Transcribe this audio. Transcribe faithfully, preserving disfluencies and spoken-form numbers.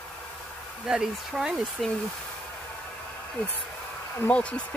That is trying this thing. It's a multi-species.